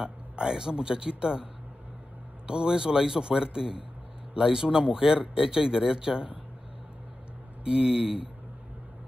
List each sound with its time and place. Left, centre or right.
0.0 s speech: centre
7.6 s speech: right